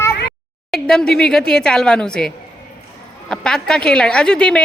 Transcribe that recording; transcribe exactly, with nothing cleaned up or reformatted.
એકદમ ધીમી ગતિએ ચાલવાનું છે. આ પાક્કા ખેલાડી. હજુ ધીમે.